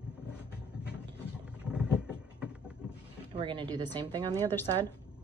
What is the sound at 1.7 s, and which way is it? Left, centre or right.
Vehicle, centre.